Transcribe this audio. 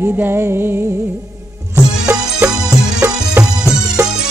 जय।